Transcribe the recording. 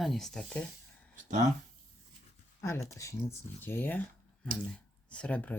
No niestety. Tak? Ale to się nic nie dzieje. Mamy srebro.